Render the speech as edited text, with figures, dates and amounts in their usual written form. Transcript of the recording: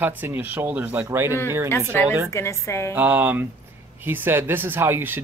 Cuts in your shoulders, like right in here in your shoulder. That's what I was gonna say. He said this is how you should